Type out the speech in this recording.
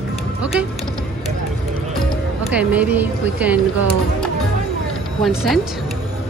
Okay. Okay, maybe we can go 1 cent.